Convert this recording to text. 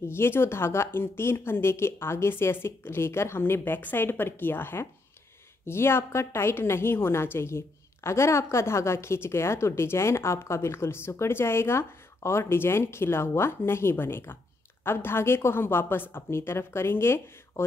ये जो धागा इन तीन फंदे के आगे से ऐसे लेकर हमने बैक साइड पर किया है, ये आपका टाइट नहीं होना चाहिए। अगर आपका धागा खिंच गया तो डिजाइन आपका बिल्कुल सिकुड़ जाएगा और डिजाइन खिला हुआ नहीं बनेगा। अब धागे को हम वापस अपनी तरफ करेंगे और